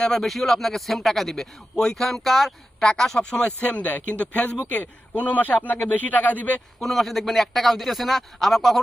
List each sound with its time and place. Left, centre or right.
0.0 s a man's voice: centre
2.8 s a man's voice: centre; by 6.6 s left
6.7 s a man's voice: centre